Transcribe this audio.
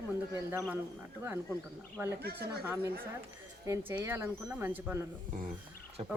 ముందుకు వెళ్దాం అన్నట్టుగా అనుకుంటున్నా. వాళ్ళకి ఇచ్చిన హామీలు సార్, నేను చేయాలనుకున్న మంచి పనులు.